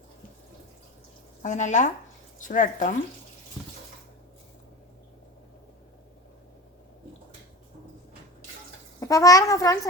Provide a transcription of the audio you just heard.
அது நல்லா சுடட்டும். இப்போ பாருங்கள் ஃப்ரெண்ட்ஸ்.